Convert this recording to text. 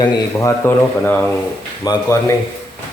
Ang ibuhato, no, kanang magkuan ni.